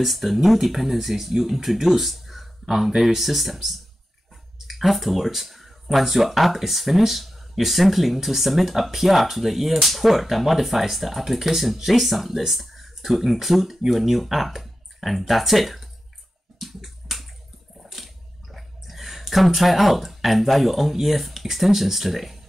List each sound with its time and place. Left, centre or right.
0.0 s speech: centre
16.5 s a sound: centre
21.3 s speech: centre